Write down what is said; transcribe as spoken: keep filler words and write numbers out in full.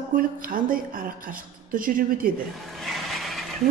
Көлік қандай арақашықтықты жүріп өтеді?